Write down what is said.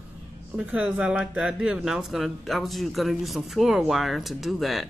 Because I like the idea of it, and I was gonna use some floral wire to do that.